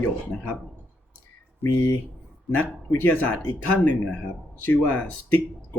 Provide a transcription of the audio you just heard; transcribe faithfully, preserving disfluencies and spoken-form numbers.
โยชน์นะครับ มีนักวิทยาศาสตร์อีกท่านหนึ่งนะครับ ชื่อว่าสติก